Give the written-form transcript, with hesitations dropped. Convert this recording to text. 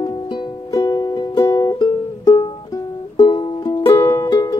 (no speech)